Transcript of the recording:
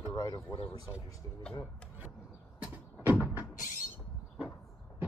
The right of whatever side you're standing up.